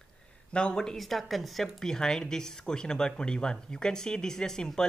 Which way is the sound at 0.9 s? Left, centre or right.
Centre.